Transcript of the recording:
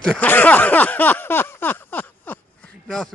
Nothing.